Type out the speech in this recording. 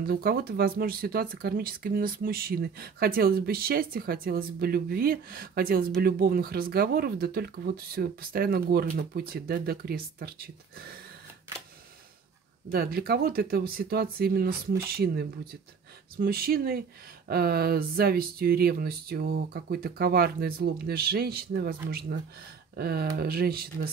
У кого-то, возможно, ситуация кармическая именно с мужчиной. Хотелось бы счастья, хотелось бы любви, хотелось бы любовных разговоров, да только вот все, постоянно горы на пути, да, да крест торчит. Да, для кого-то эта ситуация именно с мужчиной будет. С мужчиной, с завистью и ревностью какой-то коварной, злобной женщины, возможно, женщина.